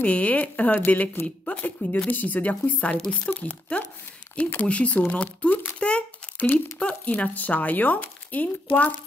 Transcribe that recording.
Me delle clip e quindi ho deciso di acquistare questo kit in cui ci sono tutte clip in acciaio in quattro.